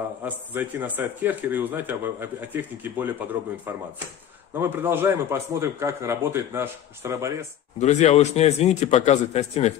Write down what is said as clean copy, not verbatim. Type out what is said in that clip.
Зайти на сайт Керхер и узнать о технике более подробную информацию. Но мы продолжаем и посмотрим, как работает наш шраборез. Друзья, вы уж меня извините, показывать на стенах.